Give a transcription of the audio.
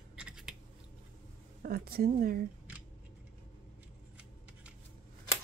That's in there.